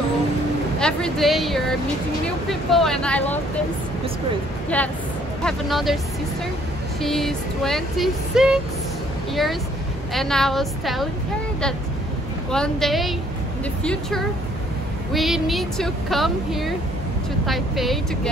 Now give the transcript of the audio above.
Every day you're meeting new people and I love this. It's great. Yes. I have another sister. She's 26 years and I was telling her that one day in the future we need to come here to Taipei together.